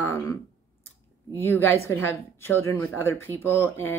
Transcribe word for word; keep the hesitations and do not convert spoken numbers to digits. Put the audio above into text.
Um, you guys could have children with other people, and